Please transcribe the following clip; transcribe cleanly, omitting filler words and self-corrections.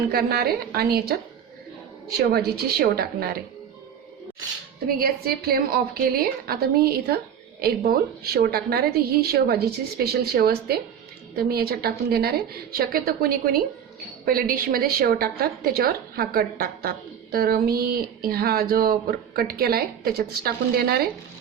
करणार आहे आणि याच्यात शेवभाजीची शेव टाकणार आहे. तर मी गॅसची फ्लेम ऑफ केली आहे. आता मी इथं एक बाऊल शेव टाकणार आहे. तर ही शेवभाजीची स्पेशल शेव असते, तर मी याच्यात टाकून देणार आहे. शक्यतो कोणी कोणी पहिले डिशमध्ये शेव टाकतात, त्याच्यावर हा कट टाकतात, तर मी हा जो कट केला आहे त्याच्यातच टाकून देणार आहे.